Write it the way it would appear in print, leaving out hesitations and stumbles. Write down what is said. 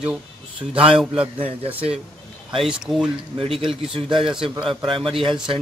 जो सुविधाएं उपलब्ध हैं, जैसे high school, medical की सुविधा, जैसे primary health centre.